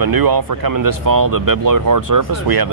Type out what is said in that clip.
A new offer coming this fall, the Bibelot hard surface. We have